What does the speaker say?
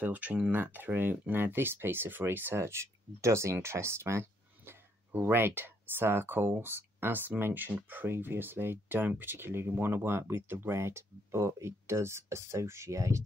Filtering that through. Now this piece of research does interest me. Red circles, as mentioned previously, don't particularly want to work with the red, but it does associate.